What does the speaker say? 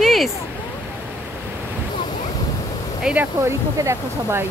এই দেখো রিকোকে দেখো সবাই।